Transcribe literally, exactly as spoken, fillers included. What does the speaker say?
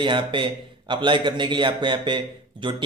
यहाँ पे अप्लाई करने के लिए आपको यहाँ पे जो।